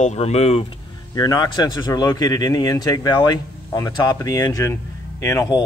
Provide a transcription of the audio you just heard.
Removed. Your knock sensors are located in the intake valley on the top of the engine in a hole.